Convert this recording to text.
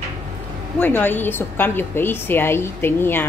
Bueno, ahí esos cambios que hice, ahí tenía